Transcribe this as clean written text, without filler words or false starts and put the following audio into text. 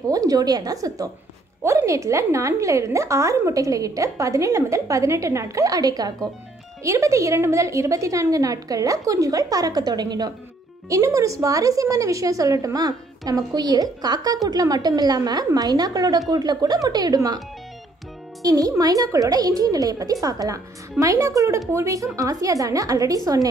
எப்பவும் ஜோடியாக தான் சுத்தும். ஒரு நேரத்தில் 4ல இருந்து 6 முட்டைகளை இட்டு 17 முதல் 18 நாட்கள் அடைக்காக்கும். 22 முதல் 24 நாட்களில் குஞ்சுகள் பறக்க தொடங்கிடும். இன்னும் ஒரு சுவாரஸ்யமான விஷயம் சொல்லட்டுமா? நம்ம குயில் காக்கா கூட்டில் மட்டும் இல்லாமல் மைனாக்களோட கூட்டில் கூட முட்டையிடுமா. இனி மைனாக்களோட இன்றைய நிலையை பற்றி பார்க்கலாம். மைனாக்களோட பூர்வீகம் ஆசியா தானே ஆல்ரெடி சொன்னேன்.